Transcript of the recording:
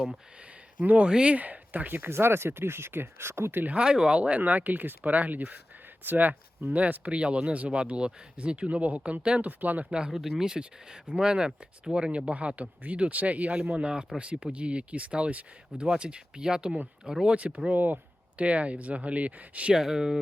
Ноги, так як і зараз я трішечки шкутильгаю, але на кількість переглядів це не сприяло, не завадило зняттю нового контенту. В планах на грудень місяць в мене створення багато відео. Це і альманах про всі події, які стались в 25-му році, про те, і взагалі ще.